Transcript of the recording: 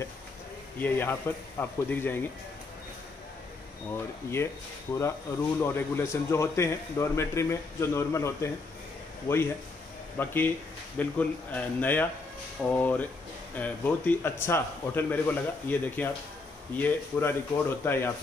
ये यहाँ पर आपको दिख जाएंगे। और ये पूरा रूल और रेगुलेशन जो होते हैं डॉर्मेट्री में, जो नॉर्मल होते हैं वही है। बाकी बिल्कुल नया और बहुत ही अच्छा होटल मेरे को लगा। ये देखिए आप, ये पूरा रिकॉर्ड होता है यहाँ।